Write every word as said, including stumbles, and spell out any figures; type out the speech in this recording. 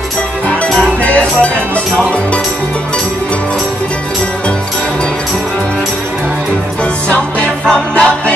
Find my face up in the snow. Something from nothing.